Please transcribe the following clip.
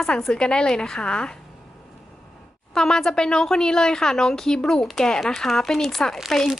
สั่งซื้อกันได้เลยนะคะ ต่อมาจะเป็นน้องคนนี้เลยค่ะ น้องคีบรุแกะนะคะ เป็นอีก